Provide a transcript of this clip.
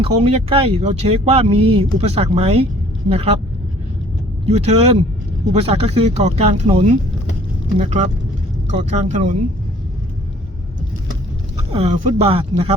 โค้งระยะใกล้เราเช็คว่ามีอุปสรรคไหมนะครับ ยูเทิร์นอุปสรรคก็คือเกาะกลางถนน นะครับเกาะกลางถนน ฟุตบาทนะครับ